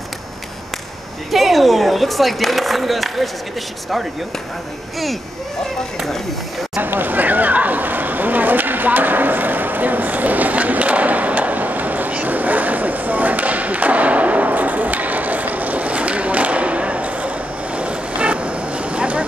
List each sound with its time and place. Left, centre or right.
1.3 s speech: centre
6.8 s a sound: right
17.7 s vehicle: right